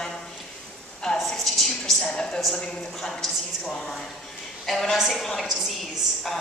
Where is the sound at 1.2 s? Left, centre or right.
Centre.